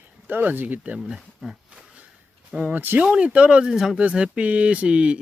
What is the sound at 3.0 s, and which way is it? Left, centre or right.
Speech, centre.